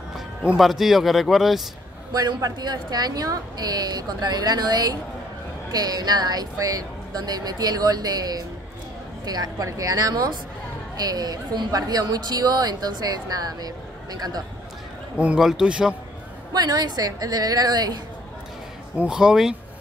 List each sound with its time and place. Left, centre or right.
0.6 s speech: centre
2.1 s a woman's voice: right
15.3 s a man's voice: centre
16.5 s a woman's voice: right
18.9 s a man's voice: centre